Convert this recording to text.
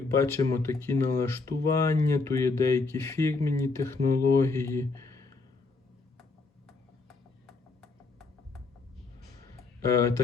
Бачимо такі налаштування, тут є деякі фірмені технології.